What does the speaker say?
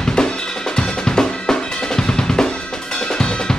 (no speech)